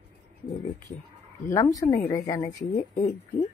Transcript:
ये देखिए, लम्स नहीं रह जाना चाहिए एक भी।